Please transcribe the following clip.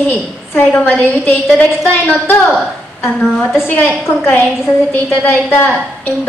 ぜひ最後まで見ていただきたいのと、私が今回演じさせていただいた遠藤。